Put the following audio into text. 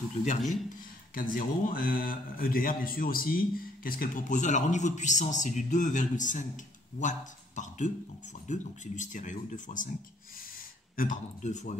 Le dernier, 4.0, EDR bien sûr aussi. Qu'est-ce qu'elle propose? Alors au niveau de puissance, c'est du 2,5 watts par 2, donc x2, donc c'est du stéréo 2 x 5. Pardon, 2 fois.